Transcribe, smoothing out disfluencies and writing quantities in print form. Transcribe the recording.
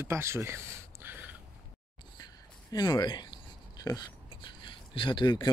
The battery. Anyway, just had to come.